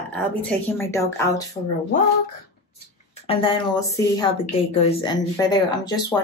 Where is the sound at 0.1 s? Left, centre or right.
Centre.